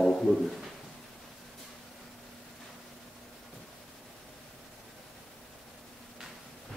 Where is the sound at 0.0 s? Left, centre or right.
Centre.